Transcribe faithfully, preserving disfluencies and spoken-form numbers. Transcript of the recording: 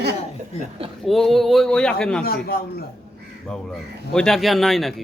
ও ওই ওই আখের নাম কি? বাবুলাল। ওইটা কি আর নাই নাকি?